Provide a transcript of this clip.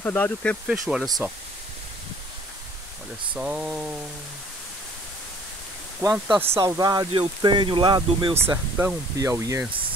Na verdade, o tempo fechou, olha só. Olha só. Quanta saudade eu tenho lá do meu sertão piauiense.